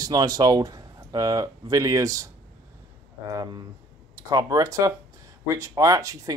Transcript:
Nice old Villiers carburettor, which I actually think